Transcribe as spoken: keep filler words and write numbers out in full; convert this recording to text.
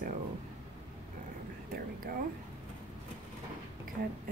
So um, there we go. Cut.